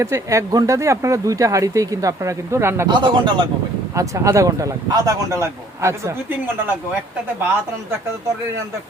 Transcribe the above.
1 ঘন্টা দিয়ে আপনারা দুইটা হাঁড়িতেই কিন্তু আপনারা কিন্তু রান্না করতে আধা ঘন্টা লাগবে ভাই। আচ্ছা, আধা ঘন্টা লাগবে। আধা ঘন্টা লাগবে। আগে তো 2-3 ঘন্টা লাগবে। একটাতে ভাত রান্নতো, একটাতে তরকারি রান্নতো।